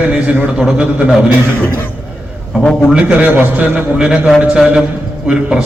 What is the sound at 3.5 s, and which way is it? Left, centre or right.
Speech, right.